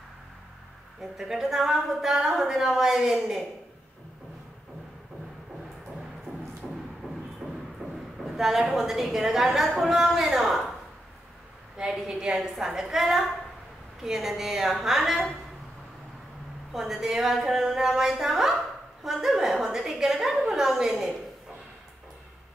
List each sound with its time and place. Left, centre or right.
1.1 s a woman's voice: centre
7.0 s music: centre
7.4 s music: centre
7.8 s a sound: centre
8.2 s a woman's voice: centre
11.8 s a woman's voice: centre
16.7 s a woman's voice: centre